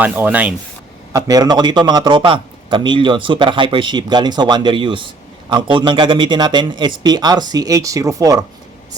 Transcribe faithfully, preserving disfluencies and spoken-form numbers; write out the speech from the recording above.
one oh nine. At meron ako dito, mga tropa, Chameleon Super Hyper Ship galing sa Wonder Use. Ang code ng gagamitin natin, S P R C H zero four.